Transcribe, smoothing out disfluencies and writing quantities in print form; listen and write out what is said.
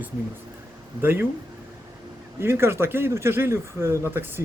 Плюс-мінус. Даю. І він каже: так, я їду в Тяжилів на таксі.